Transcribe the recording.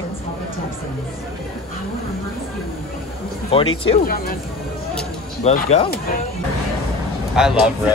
42. Let's go. I love Red.